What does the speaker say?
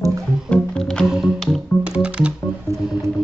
(no speech)